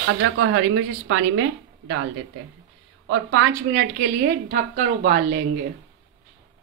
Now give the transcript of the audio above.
अदरक और हरी मिर्च इस पानी में डाल देते हैं और 5 मिनट के लिए ढककर उबाल लेंगे।